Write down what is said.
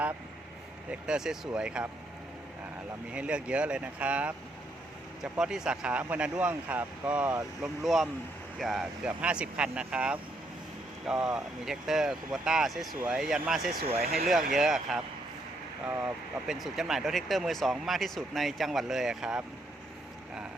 บ แทรกเตอร์สวยๆครับ เรามีให้เลือกเยอะเลยนะครับ เฉพาะที่สาขาอำเภอนาด้วงครับ ก็รวมๆเกือบ 50 คันนะครับ ก็มีแทรกเตอร์คูโบต้าสวยๆยันมาสวยๆให้เลือกเยอะครับ ก็เป็นศูนย์จำหน่ายรถแทรกเตอร์มือสองมากที่สุดในจังหวัดเลยครับ